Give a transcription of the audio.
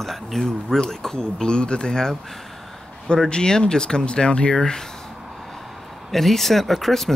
That new really cool blue that they have. But our GM just comes down here and he sent a Christmas.